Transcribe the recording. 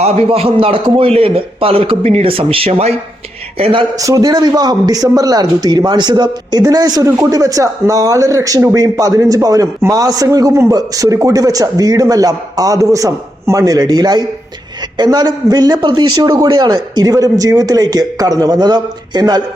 ആ വിവാഹം നടക്കുമോ ഇല്ലേ എന്ന് പലർക്കും പിന്നീട് സംശയമായി. എന്നാൽ ശ്രുതിയുടെ വിവാഹം ഡിസംബറിലായിരുന്നു തീരുമാനിച്ചത്. ഇതിനായി സ്വരുക്കൂട്ടി വെച്ച 4.5 ലക്ഷം രൂപയും 15 പവനും മാസങ്ങൾക്ക് മുമ്പ് സ്വരുക്കൂട്ടി വെച്ച വീടുമെല്ലാം ആ ദിവസം മണ്ണിലടിയിലായി. എന്നാലും വലിയ പ്രതീക്ഷയോടുകൂടിയാണ് ഇരുവരും ജീവിതത്തിലേക്ക് കടന്നു വന്നത്. എന്നാൽ